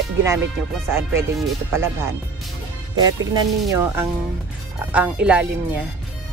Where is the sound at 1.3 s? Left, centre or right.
Centre.